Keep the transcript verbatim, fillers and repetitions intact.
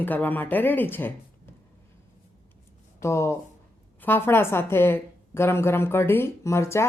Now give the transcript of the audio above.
કરવા માટે રેડી છે. તો ફાફડા સાથે ગરમ ગરમ કઢી, મરચાં.